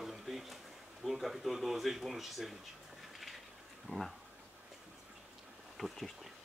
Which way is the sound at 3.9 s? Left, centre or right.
Left.